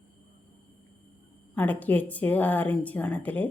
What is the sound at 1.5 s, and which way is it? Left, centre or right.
Speech, centre.